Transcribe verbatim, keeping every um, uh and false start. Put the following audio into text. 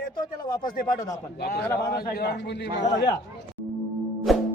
येतो त्याला वापस नाही पाठवत आपण. चला, बाबा साहेब. चला, या.